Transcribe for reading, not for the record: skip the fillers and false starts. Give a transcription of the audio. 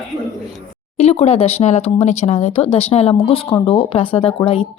ಇಲ್ಲೂ ಕೂಡ ದರ್ಶನ ಎಲ್ಲ ತುಂಬಾ ಚೆನ್ನಾಗಾಯಿತು. ದರ್ಶನ ಎಲ್ಲ ಮುಗಿಸ್ಕೊಂಡು ಪ್ರಸಾದ ಕೂಡ ಇತ್ತು.